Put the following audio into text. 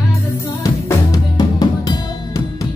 Só de fuga num hotel.